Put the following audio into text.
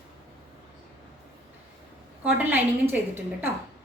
Cotton ലൈനിങ്ങും ചെയ്തിട്ടുണ്ട് കേട്ടോ.